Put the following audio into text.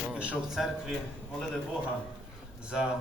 Що в церкві молили Бога за.